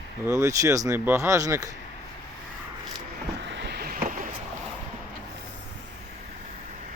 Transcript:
Величезний багажник.